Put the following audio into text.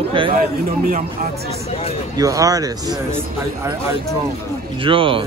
Okay. Like, you know me, I'm artist. You're an artist? Yes, I draw. You draw?